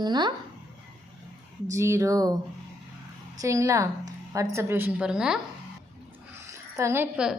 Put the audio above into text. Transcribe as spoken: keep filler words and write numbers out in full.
Zero. சரிங்களா? அடுத்த subdivision பாருங்கள். பாருங்கள், இப்போ.